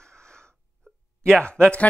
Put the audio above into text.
Yeah, that's kind